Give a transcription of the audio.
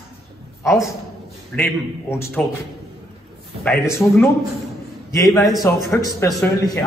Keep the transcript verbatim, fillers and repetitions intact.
Auf Leben und Tod. Beide suchen nun, jeweils auf höchstpersönliche